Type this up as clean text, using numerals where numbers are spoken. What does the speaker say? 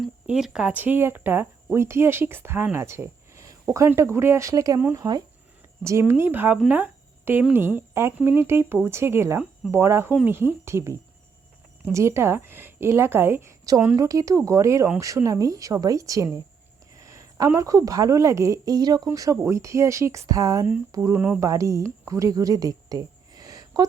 এর কাছেই একটা ঐতিহাসিক স্থান আছে, ওখানটা ঘুরে আসলে কেমন হয়? যেমনি ভাবনা তেমনি এক মিনিটেই পৌঁছে গেলাম বরাহমিহির ঢিবি, যেটা এলাকায় চন্দ্রকেতু গড়ের অংশ নামেই সবাই চেনে। আমার খুব ভালো লাগে এই রকম সব ঐতিহাসিক স্থান, পুরনো বাড়ি ঘুরে ঘুরে দেখতে। কত।